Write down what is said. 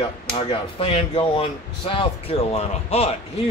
I got a fan going. South Carolina, hot, humid.